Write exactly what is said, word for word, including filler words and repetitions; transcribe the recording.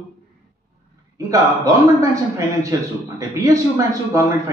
ఇంకా government banks and financials అంటే PSU banks, government.